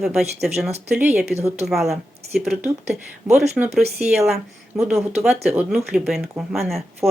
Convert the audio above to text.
Ви бачите, вже на столі я підготувала всі продукти, борошно просіяла, буду готувати одну хлібинку. У мене